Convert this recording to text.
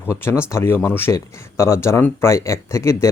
হচ্ছে না স্থানীয় মানুষের। তারা জানান, প্রায় 1 থেকে 1.5